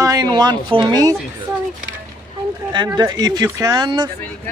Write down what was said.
Sign one for me. And if you can.